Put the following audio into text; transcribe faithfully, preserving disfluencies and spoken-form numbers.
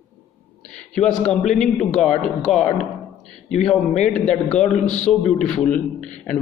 He was complaining to God, "God, you have made that girl so beautiful and